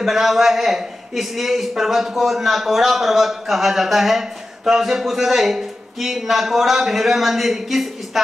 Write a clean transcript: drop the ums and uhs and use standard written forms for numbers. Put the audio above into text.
बना हुआ है, इसलिए इस पर्वत को नाकोड़ा पर्वत कहा जाता है। तो आपसे पूछा जाए कि नाकोड़ा भैरव मंदिर किस स्थान